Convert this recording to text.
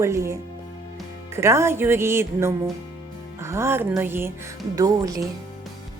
Краю рідному гарної долі.